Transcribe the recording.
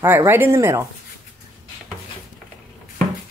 All right, right in the middle.